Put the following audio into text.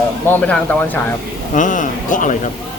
มองไปทางตะวันฉายครับ เพราะอะไรครับ?